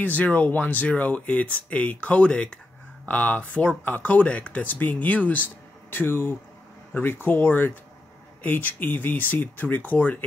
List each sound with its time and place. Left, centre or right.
0.0 s speech: left